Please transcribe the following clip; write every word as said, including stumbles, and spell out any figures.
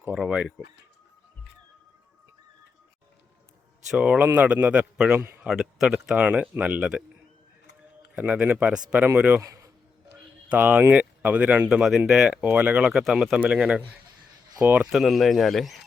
കുറവായിരിക്കും. ചോളം നടുന്നത് എപ്പോഴും അടുത്തടുത്താണ് നല്ലത്. കാരണം അതിന് പരസ്പരം ഒരു താങ്ങ്, അത് രണ്ടും അതിന്റെ ഓലകളൊക്കെ തമ്മിൽ തമ്മിലിങ്ങനെ കോർത്ത് നിന്ന് കഴിഞ്ഞാൽ.